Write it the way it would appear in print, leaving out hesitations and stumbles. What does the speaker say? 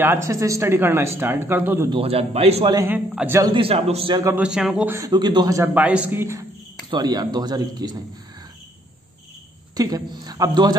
अच्छे से स्टडी करना स्टार्ट कर दो जो 2022 वाले हैं। जल्दी से आप लोग शेयर कर दो इस चैनल को, क्योंकि 2022 की, सॉरी यार 2021 नहीं, ठीक है, अब 2000।